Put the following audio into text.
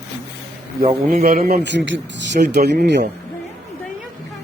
Ya onu veremem çünkü şey dayımın ya. Dayı yok ki.